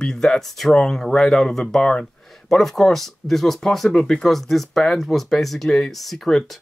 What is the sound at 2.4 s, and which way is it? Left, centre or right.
Speech, centre.